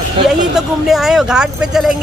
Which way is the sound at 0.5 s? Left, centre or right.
Centre.